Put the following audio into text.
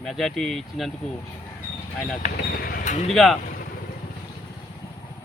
Majority ఇచ్చినందుకు ఆయన ముందుగా.